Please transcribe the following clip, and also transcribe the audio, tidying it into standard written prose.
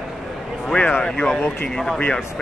Where you are walking in the VR space.